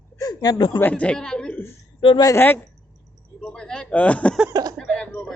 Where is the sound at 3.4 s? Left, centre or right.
Centre.